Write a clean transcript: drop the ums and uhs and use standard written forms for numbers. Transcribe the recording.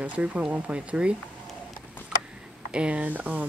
3.1.3, and